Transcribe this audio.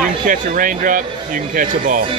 You can catch a raindrop, you can catch a ball.